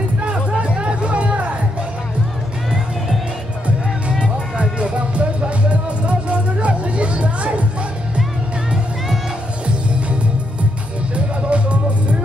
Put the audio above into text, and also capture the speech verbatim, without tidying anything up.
大声喊出来！好，来自我方曾传生，高雄的热情一起来！先发投手。